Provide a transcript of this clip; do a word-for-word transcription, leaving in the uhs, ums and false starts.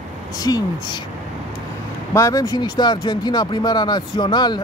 cinci. Mai avem și niște Argentina, Primera Național.